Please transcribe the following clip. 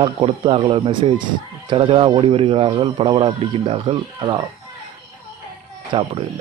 கொடுத்தார்களோ message, சடச்சடா ஓடி வருகிறார்கள், படபடா பிடிக்கின்றார்கள், அதான் சாப்பிடுகின்றார்கள்.